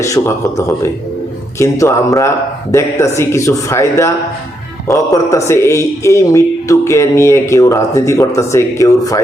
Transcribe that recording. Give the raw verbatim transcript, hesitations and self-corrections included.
শোকাহত হবে। কিন্তু আমরা দেখতাছি কিছু ফায়দা করতেছে, এই এই মৃত্যুকে নিয়ে কেউ রাজনীতি করতেছে, কেউ।